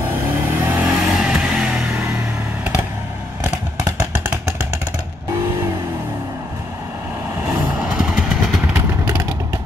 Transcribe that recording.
(no speech)